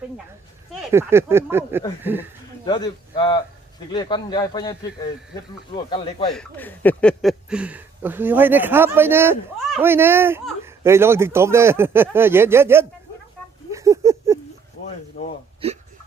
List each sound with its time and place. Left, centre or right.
0.7 s speech: centre
2.6 s a man's voice: centre
6.3 s speech: centre
13.7 s a sound: centre
15.2 s speech: left
15.6 s speech: right